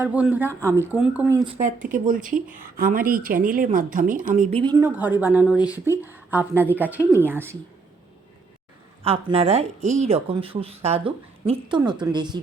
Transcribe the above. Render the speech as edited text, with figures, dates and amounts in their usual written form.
আর বন্ধুরা, আমি কুমকুম ইন্সপায়ার থেকে বলছি। আমার এই চ্যানেলের মাধ্যমে আমি বিভিন্ন ঘরে বানানো রেসিপি আপনাদের কাছে নিয়ে আসি। আপনারা এই রকম সুস্বাদু নিত্য নতুন রেসিপি।